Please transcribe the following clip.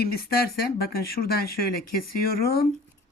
İstersen bakın şuradan şöyle kesiyorum.